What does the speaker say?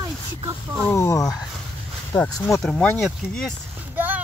О, так, смотрим, монетки есть? Да.